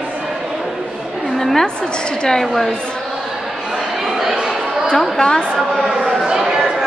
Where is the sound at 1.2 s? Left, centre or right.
Centre.